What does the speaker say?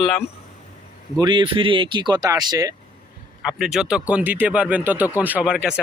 বললাম, ঘুরিয়ে ফিরিয়ে একই কথা আসে। আপনি যতক্ষণ দিতে পারবেন ততক্ষণ সবার কাছে।